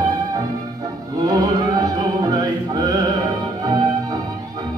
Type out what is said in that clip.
Dulzura y fe.